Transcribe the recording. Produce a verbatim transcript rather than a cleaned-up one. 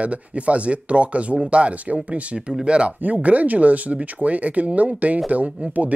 E fazer trocas voluntárias, que é um princípio liberal. E o grande lance do Bitcoin é que ele não tem, então, um poder